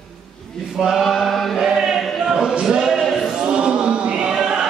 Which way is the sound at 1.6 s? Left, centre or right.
Centre.